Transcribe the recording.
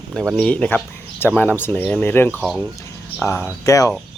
ในวันนี้นะครับจะมานำเสนอในเรื่องของ แก้ว